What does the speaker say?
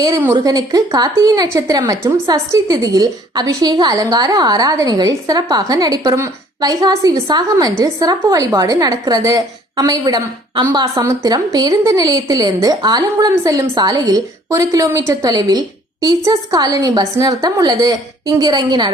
முருகனுக்கு கார்த்திகை நட்சத்திரம் மற்றும் சஷ்டி திதியில் அபிஷேக அலங்கார ஆராதனைகள் சிறப்பாக நடைபெறும். வைகாசி விசாகம் அன்று சிறப்பு வழிபாடு நடக்கிறது. அமைவிடம் அம்பாசமுத்திரம் பேருந்து நிலையத்திலிருந்து ஆலங்குளம் செல்லும் சாலையில் 1 கிலோமீட்டர் தொலைவில் teachers colony bus நிறுத்தம் உள்ளது. இங்கிறங்கி.